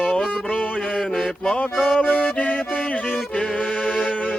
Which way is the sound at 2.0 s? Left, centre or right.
Left.